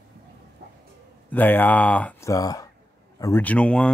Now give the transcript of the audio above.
They are the original